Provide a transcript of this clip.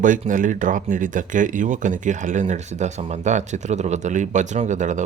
ಬೈಕ್ನಲ್ಲಿ ಡ್ರಾಪ್ ನೀಡಿದ್ದಕ್ಕೆ ಯುವಕನಿಗೆ ಹಲ್ಲೆ ನಡೆಸಿದ ಸಂಬಂಧ ಚಿತ್ರದುರ್ಗದಲ್ಲಿ ಬಜರಂಗ ದಳದ.